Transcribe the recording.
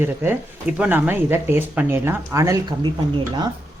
இருக்குது. இப்போ நாம் இதை டேஸ்ட் பண்ணிடலாம். அனல் கம்மி பண்ணிடலாம்.